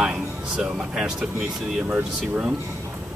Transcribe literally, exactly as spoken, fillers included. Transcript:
So my parents took me to the emergency room.